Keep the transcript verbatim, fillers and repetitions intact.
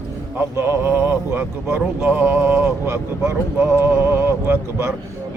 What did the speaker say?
Allah Akbar, Allah Akbar, Allah Akbar.